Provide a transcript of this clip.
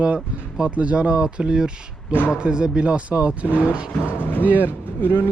Patlıcana atılıyor, domatese bilhassa atılıyor. Diğer ürün.